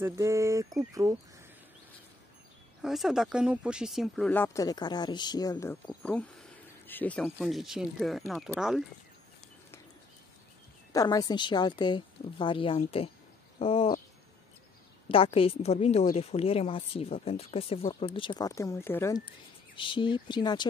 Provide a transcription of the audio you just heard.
De cupru sau, dacă nu, pur și simplu laptele, care are și el cupru și este un fungicid natural. Dar mai sunt și alte variante. Dacă vorbim de o defoliere masivă, pentru că se vor produce foarte multe răni și prin acel